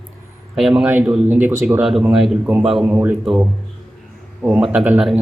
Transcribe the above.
Kaya mga idol, hindi ko sigurado mga idol kung bagong huli to o matagal na rin.